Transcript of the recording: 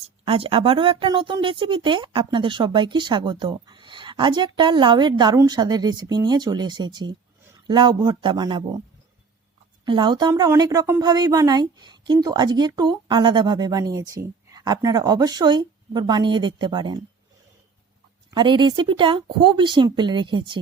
আজ আবারও একটা নতুন রেসিপিতে আপনাদের সবাইকে স্বাগত। আজ একটা লাউয়ের দারুণ স্বাদের রেসিপি নিয়ে চলে এসেছি। লাউ ভর্তা বানাবো। লাউ তো আমরা অনেক রকমভাবেই বানাই, কিন্তু আজকে একটু আলাদাভাবে বানিয়েছি। আপনারা অবশ্যই একবার বানিয়ে দেখতে পারেন। আর এই রেসিপিটা খুবই সিম্পল রেখেছি।